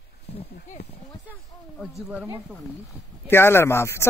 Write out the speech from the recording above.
Here, you want some? Oh, did you let him off the leash? Yeah, I let him off. It's